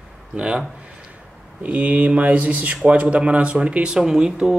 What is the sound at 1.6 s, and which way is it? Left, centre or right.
Speech, right.